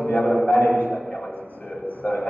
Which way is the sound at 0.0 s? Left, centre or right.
Left.